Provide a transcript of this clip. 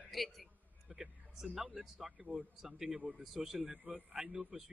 Great thing. Okay, so now let's talk about something about the social network. I know for sure.